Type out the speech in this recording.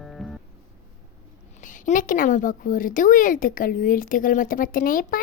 இன்னைக்கு நம்ம பார்க்க போகிறது உயிரெழுத்துக்கள். உயிரெழுத்துக்கள் மொத்தம் எத்தனை?